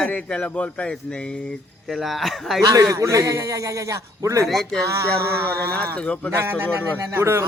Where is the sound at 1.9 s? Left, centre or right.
Centre.